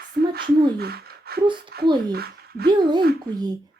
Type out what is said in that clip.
Смачної, хрусткої, біленької.